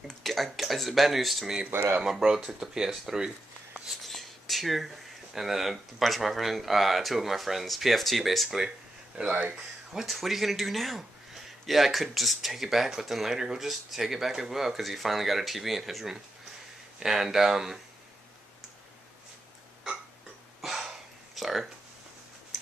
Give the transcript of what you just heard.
It's bad news to me, but my bro took the PS3 tier, and then a bunch of my friends, two of my friends, PFT basically, they're like, what? What are you gonna do now? Yeah, I could just take it back, but then later he'll just take it back as well, because he finally got a TV in his room. And, sorry.